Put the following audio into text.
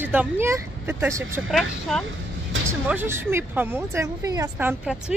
Do mnie, pyta się, przepraszam, czy możesz mi pomóc? A ja mówię, jasne, on pracuje.